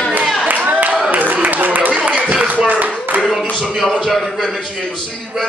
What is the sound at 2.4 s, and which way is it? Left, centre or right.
Clapping, right.